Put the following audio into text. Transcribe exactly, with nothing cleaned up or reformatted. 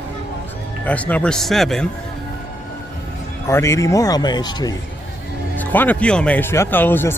That's number seven. Are there any more on Main Street? There's quite a few on Main Street. I thought it was just